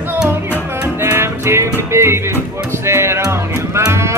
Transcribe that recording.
On your mind now, tell me, baby, what's that on your mind?